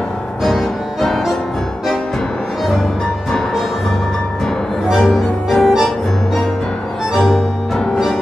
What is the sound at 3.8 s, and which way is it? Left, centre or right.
Music, centre.